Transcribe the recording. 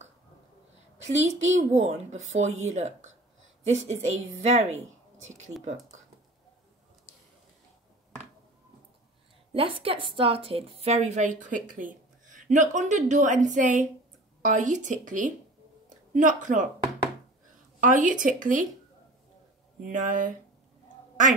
Please be warned before you look. This is a very tickly book. Let's get started very, very quickly. Knock on the door and say, "Are you tickly?" Knock, knock. Are you tickly? No. I'm